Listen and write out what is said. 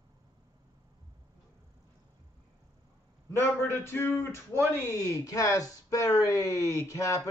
Number to 220, Kasperi.